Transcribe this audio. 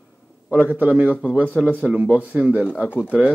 Hola, ¿qué tal amigos? Pues voy a hacerles el unboxing del AQ3.